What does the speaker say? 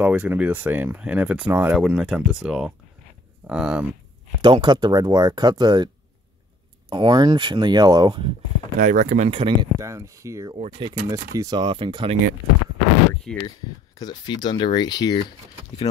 Always going to be the same, and if it's not, I wouldn't attempt this at all. Don't cut the red wire, cut the orange and the yellow, and I recommend cutting it down here or taking this piece off and cutting it over here because it feeds under right here. You can